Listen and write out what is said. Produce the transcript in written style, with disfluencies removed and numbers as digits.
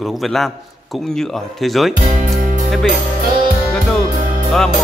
Tổ quốc Việt Nam cũng như ở thế giới. Thiết bị thứ tư đó là một.